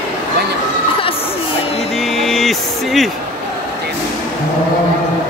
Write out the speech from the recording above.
Banyak. Asik. Ini sih.